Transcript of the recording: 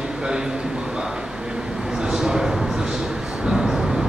Care e în contacto. Să știți.